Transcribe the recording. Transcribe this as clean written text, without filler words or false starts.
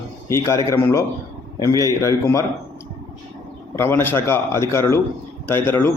ఈ కార్యక్రమంలో ఎంవీఐ రవికుమార్, రవాణా శాఖ అధికారులు తదితరులు.